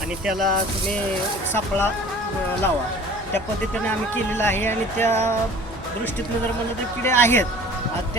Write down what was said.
आणि त्याला तुम्ही एक सापळा लावा. त्या पद्धतीने आम्ही केलेलं आहे आणि त्या दृष्टीतनं जर म्हणलं तर किडे आहेत. त्या.